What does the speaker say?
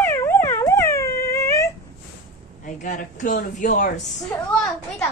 I got a clone of yours. Wow, wait lang.